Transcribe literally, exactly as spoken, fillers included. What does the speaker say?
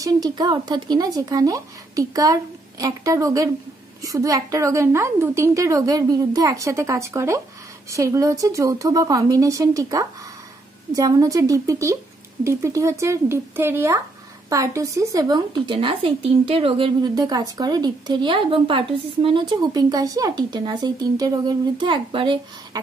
টিকা অর্থাৎ কিনা যেখানে টিকার একটা রোগের, শুধু একটা রোগের না, দু তিনটে রোগের বিরুদ্ধে একসাথে কাজ করে, সেগুলো হচ্ছে যৌথ বা কম্বিনেশন টিকা। যেমন হচ্ছে ডিপিটি। ডিপিটি হচ্ছে ডিপথেরিয়া, পার্টুসিস এবং টিটেনাস, এই তিনটে রোগের বিরুদ্ধে কাজ করে। ডিপথেরিয়া এবং পার্টুসিস মানে হচ্ছে হুপিং কাশি আর টিটেনাস, এই তিনটে রোগের বিরুদ্ধে একবারে।